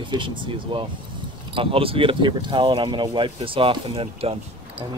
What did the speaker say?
Efficiency as well. I'll just go get a paper towel and I'm gonna wipe this off and then done. And